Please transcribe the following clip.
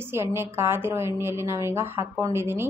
ಎಣ್ಣೆ ಕಾದಿರೋ ಎಣ್ಣೆಯಲ್ಲಿ ನಾವೀಗ ಹಾಕ್ಕೊಂಡಿದ್ದೀನಿ.